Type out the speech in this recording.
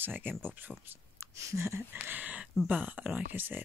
Say again, Bob's Bob's. But like I said,